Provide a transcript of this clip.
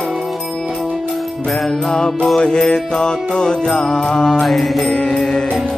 বেলা বহে তত যায়।